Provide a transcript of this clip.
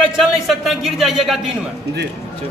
चल नहीं सकते, गिर जाइएगा दिन में। जी।